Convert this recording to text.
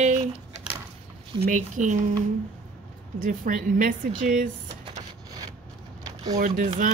Making different messages or designs.